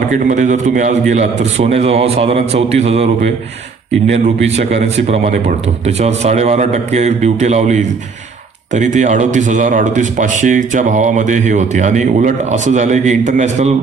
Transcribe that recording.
मार्केटमध्ये जर तुम्ही आज गेलात तर सोन्याचा भाव साधारण 34,000 रुपये इंडियन रुपीजच्या करन्सीप्रमाणे पडतो. त्याच्यावर 12.5% ड्युटी लावली तरी ती 38,000, 38,500च्या भावामध्ये हे होती. आणि उलट असं झालंय की इंटरनॅशनल.